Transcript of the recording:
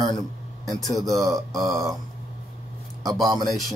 Into the abomination.